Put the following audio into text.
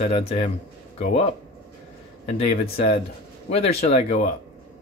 Said unto him, Go up. And David said, Whither shall I go up?